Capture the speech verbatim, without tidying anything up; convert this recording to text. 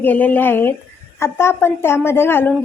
गेलेले आहेत. आता आपण त्यामध्ये घालून.